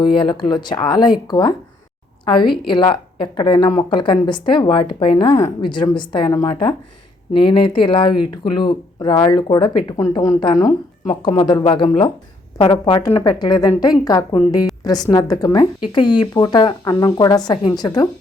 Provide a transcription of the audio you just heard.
ఎలకలు చాలా ఎక్కువ. అవి ఇలా ఎక్కడైనా మొక్కలు కనిపిస్తే వాటిపైన విజృంభిస్తాయి అన్నమాట. నేనైతే ఇలా ఇటుకలు రాళ్ళు కూడా పెట్టుకుంటూ ఉంటాను మొక్క మొదలు భాగంలో. పొరపాటున పెట్టలేదంటే ఇంకా కుండీ ప్రశ్నార్థకమే. ఇక ఈ పూట అన్నం కూడా సహించదు.